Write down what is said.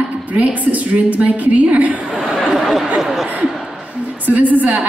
Brexit's ruined my career. So this is a